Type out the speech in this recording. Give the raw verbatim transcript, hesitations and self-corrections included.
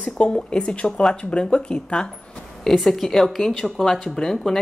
Como esse chocolate branco aqui, tá? Esse aqui é o quente chocolate branco, né?